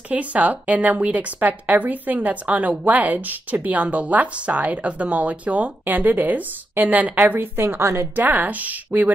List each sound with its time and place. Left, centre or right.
0.1 s speech: right
7.3 s a woman's voice: right
8.2 s speech: right